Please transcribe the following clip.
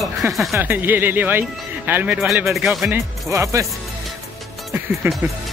ये ले लिए भाई हेलमेट वाले बैठ के अपने वापस।